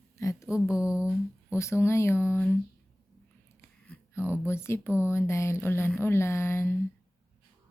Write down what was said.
At ubo, uso ngayon. Ang ubo sipon dahil ulan-ulan.